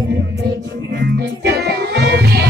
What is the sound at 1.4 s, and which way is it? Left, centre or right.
Music, right.